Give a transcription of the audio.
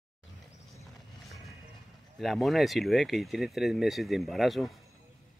La mona de Siloé, que tiene 3 meses de embarazo.